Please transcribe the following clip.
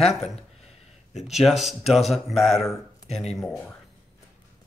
Happen. It just doesn't matter anymore.